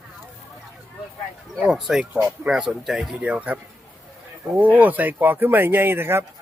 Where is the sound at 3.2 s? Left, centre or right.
Centre.